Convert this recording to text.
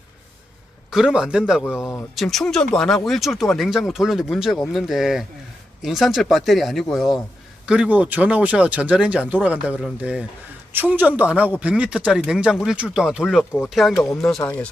그러면 안 된다고요. 지금 충전도 안 하고 일주일 동안 냉장고 돌렸는데 문제가 없는데 인산철 배터리 아니고요. 그리고 전화 오셔 전자레인지 안 돌아간다 그러는데 충전도 안 하고 100리터짜리 냉장고 일주일 동안 돌렸고 태양광 없는 상황에서.